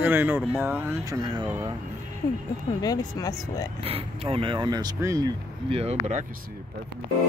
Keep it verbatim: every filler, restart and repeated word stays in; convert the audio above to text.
It ain't no tomorrow. I ain't trying to hell that. I can barely see my sweat. On that, on that screen, you yeah, but I can see it perfectly.